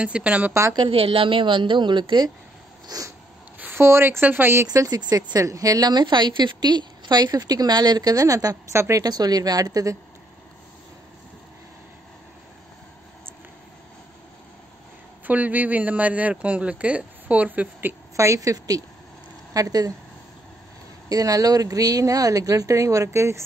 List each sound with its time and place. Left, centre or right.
0.0 s a woman's voice: centre
0.5 s speech: right
0.7 s a woman's voice: right
2.9 s speech: right
3.5 s speech: right
4.7 s a woman's voice: right
8.7 s speech: right
9.0 s speech: right
15.2 s speech: right
18.1 s speech: right
21.1 s speech: right